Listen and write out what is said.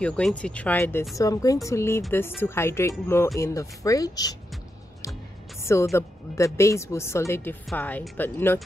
You're going to try this. So I'm going to leave this to hydrate more in the fridge, so the base will solidify, but not